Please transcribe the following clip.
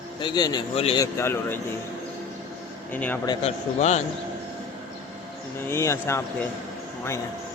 થઈ ગઈ ને, ઓલી એક ચાલુ રહી ગઈ, એને આપણે કરશું બંધ. અને અહીંયા સાપ છે અહીંયા.